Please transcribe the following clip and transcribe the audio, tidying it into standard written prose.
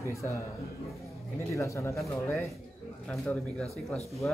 Desa. Ini dilaksanakan oleh Kantor Imigrasi kelas 2.